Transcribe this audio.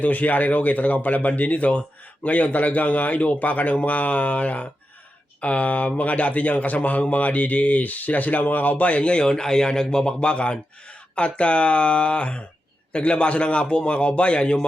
Itong si Harry Roque talagang palaban din ito. Ngayon talagang inuupakan ng mga dati niyang kasamahang mga DDS. Sila-sila mga kababayan ngayon ay nagbabakbakan at naglabasan na nga po mga kababayan yung